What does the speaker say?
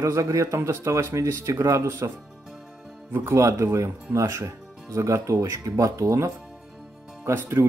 Разогретом до 180 градусов. Выкладываем наши заготовочки батонов. В кастрюлю.